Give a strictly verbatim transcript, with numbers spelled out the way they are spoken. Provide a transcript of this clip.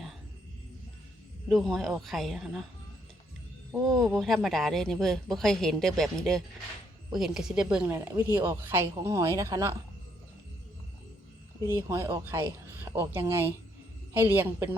ดูหอยออกไข่นะคะเนาะ โอ้บ่ธรรมดาเด้อนี่เบ้อบ่เคยเห็นเด้อแบบนี้เด้อ บ่เห็นก็สิได้เบิ่งแล้วแหละวิธีออกไข่ของหอยนะคะเนาะ วิธีหอยออกไข่ออกยังไง ให้เรียงเป็น